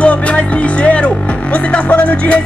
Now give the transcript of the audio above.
Sou bem mais ligeiro. Você tá falando de